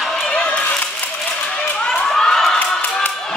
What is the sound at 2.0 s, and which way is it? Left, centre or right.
Crowd, centre.